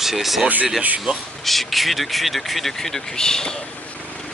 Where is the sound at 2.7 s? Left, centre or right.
Centre.